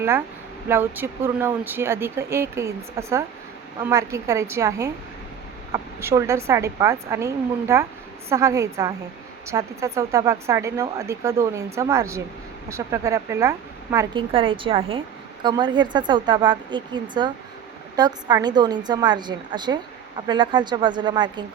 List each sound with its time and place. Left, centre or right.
0.7 s a woman's voice: centre